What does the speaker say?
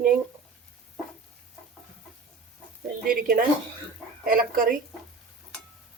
ഇനി വെന്തിരിക്കണ ഇലക്കറി.